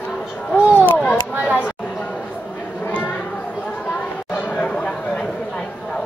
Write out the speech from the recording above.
Oh, my life.